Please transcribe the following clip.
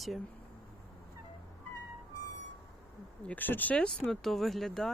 Якщо чесно, то виглядає.